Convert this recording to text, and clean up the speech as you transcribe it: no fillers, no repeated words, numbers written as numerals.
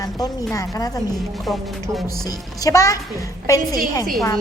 ณต้นมีนาก็น่าจะมีครบทุกสีใช่ปะเป็นสีแห่งความ